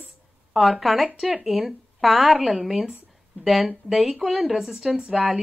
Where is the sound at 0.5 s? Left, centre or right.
Centre.